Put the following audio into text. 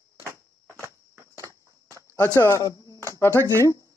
अच्छा पाठक जी।